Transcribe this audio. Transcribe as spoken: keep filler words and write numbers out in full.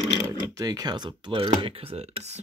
Like the decals are blurry because it's.